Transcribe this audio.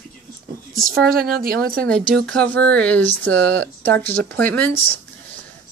As far as I know, the only thing they do cover is the doctor's appointments.